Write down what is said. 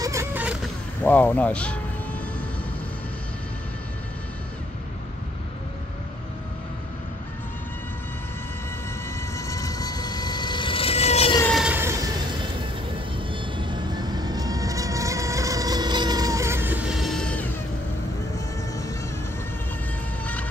Wow, nice.